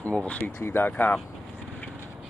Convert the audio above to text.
RemovalCT.com.